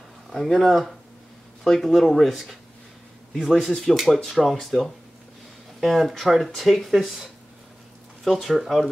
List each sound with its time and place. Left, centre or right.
0.3 s speech: centre